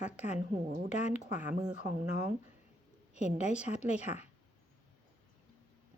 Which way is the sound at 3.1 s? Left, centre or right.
Left.